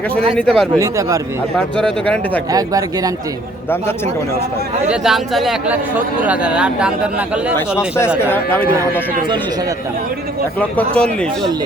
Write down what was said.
শুনে নিতে পারবে। নিতে পারবে। আর পাঁচ জোড়ায় তো গ্যারান্টি থাকবে। একবার গ্যারান্টি। দাম চাচ্ছেন কেমন অবস্থায়? এটা দাম চাইলে 1,70,000, আর দাম দর না করলে 40,000। দামি দিবেন আমার দর্শকের। 40,000 দাম। 1,40,000। 40।